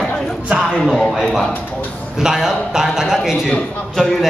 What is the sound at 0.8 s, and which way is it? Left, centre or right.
Speech, centre.